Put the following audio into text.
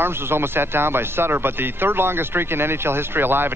Arms was almost sat down by Sutter, but the third longest streak in NHL history alive.